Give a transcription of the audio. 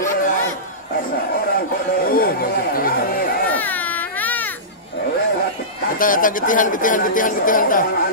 Seorang Oh, getihan. Eta eta getihan getihan getihan getihan tah.